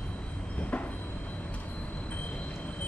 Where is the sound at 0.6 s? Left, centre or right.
Left.